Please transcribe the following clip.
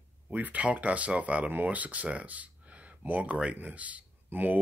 We've talked ourselves out of more success, more greatness, more.